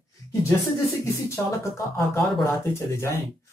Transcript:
कि जैसे जैसे किसी चालक का आकार बढ़ाते चले जाएं।